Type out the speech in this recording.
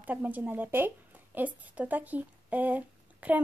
Tak będzie najlepiej. Jest to taki krem.